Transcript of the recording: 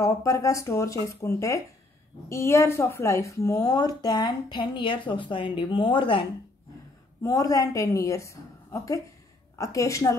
ప్రాపర్గా స్టోర్ చేసుకుంటే years of life more than 10 years వస్తాయండి. More than 10 years. Okay, occasional.